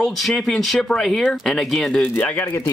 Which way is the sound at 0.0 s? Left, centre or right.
Centre.